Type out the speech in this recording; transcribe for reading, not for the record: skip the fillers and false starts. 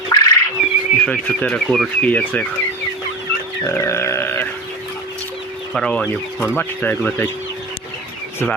І ще 4 курочки є цих фараонів. Вон, бачите, як летить.